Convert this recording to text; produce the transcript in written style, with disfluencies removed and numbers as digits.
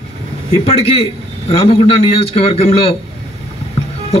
ఇప్పటికీ రామగుండం నియోజకవర్గంలో.